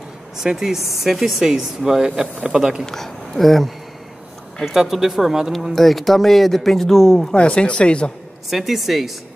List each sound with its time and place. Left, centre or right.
0.4 s speech: centre
2.8 s speech: centre
7.3 s speech: left
8.5 s speech: centre